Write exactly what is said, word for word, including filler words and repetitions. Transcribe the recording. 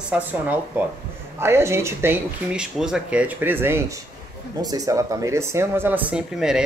Sensacional, top. Aí a gente tem o que minha esposa quer de presente. Não sei se ela tá merecendo, mas ela sempre merece.